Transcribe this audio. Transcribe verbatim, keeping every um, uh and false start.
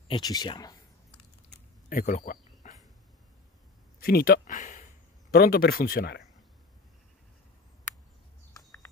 E ci siamo. Eccolo qua. Finito. Pronto per funzionare.